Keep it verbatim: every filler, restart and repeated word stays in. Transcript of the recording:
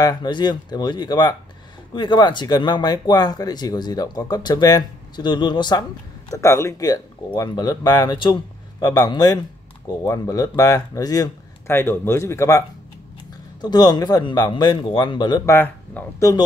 Nói riêng thế mới quý vị các bạn. Quý vị các bạn chỉ cần mang máy qua các địa chỉ của di động cao cấp chấm vn, chúng tôi luôn có sẵn tất cả các linh kiện của OnePlus ba nói chung và bảng main của OnePlus ba nói riêng thay đổi mới cho quý vị các bạn. Thông thường cái phần bảng main của OnePlus ba nó tương đối.